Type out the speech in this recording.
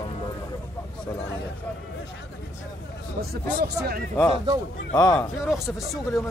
الصلاة على النبي. بس في رخص يعني في السوق قوي. في رخص في السوق اليومين.